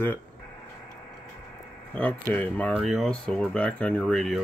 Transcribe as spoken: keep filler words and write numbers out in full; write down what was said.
It. Okay, Mario, so we're back on your radio.